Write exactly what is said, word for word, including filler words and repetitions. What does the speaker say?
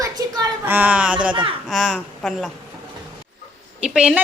ஆ, அதில் தான். ஆ, பண்ணலாம். இப்போ என்ன?